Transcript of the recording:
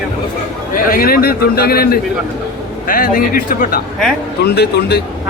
എങ്ങനെയുണ്ട് തുണ്ട്? എങ്ങനെയുണ്ട്? നിങ്ങൾക്ക് ഇഷ്ടപ്പെട്ട തുണ്ട്? തുണ്ട്.